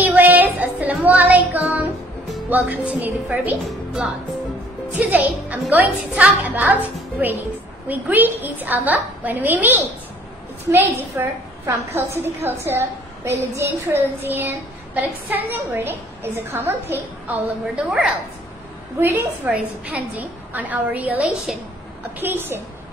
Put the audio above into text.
Viewers, Assalamu alaikum. Welcome to Nidhi Furby Vlogs. Today, I'm going to talk about greetings. We greet each other when we meet. It may differ from culture to culture, religion to religion, but extending greeting is a common thing all over the world. Greetings vary depending on our relation, occasion,